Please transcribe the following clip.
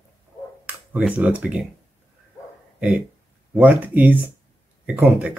Okay, so let's begin. What is a context?